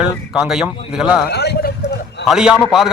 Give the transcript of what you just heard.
காங்கயம் இதுக்கெல்லாம் அழியாமல்.